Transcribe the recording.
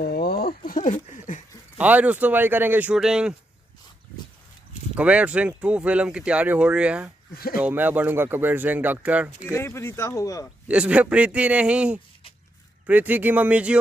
आज दोस्तों भाई करेंगे शूटिंग, कबीर सिंह 2 फिल्म की तैयारी हो रही है, तो मैं बनूंगा कबीर सिंह डॉक्टर। नहीं प्रीता होगा इसमें, प्रीति नहीं, प्रीति की मम्मी जी।